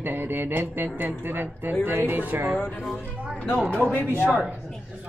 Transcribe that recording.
Are you ready for tomorrow, Denali? No, no baby shark.